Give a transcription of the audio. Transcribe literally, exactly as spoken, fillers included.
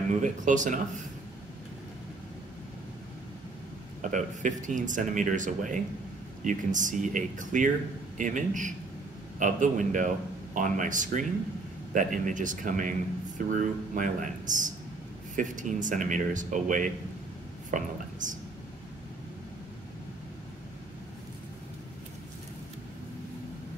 Move it close enough, about fifteen centimeters away, you can see a clear image of the window on my screen. That image is coming through my lens, fifteen centimeters away from the lens.